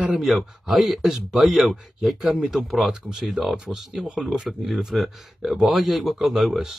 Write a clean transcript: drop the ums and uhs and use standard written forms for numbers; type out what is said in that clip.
Jou. Hy is by jou. Jy kan met hom praat, kom sê Dawid vir ons. Is nie ongelooflik nie, liewe vriende. Waar jy ook al nou is.